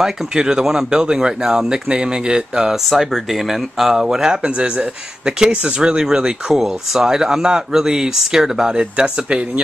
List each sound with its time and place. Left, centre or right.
0.0 s speech: centre
3.1 s speech: centre
8.7 s speech: right